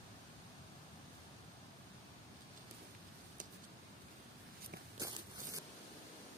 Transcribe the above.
(no speech)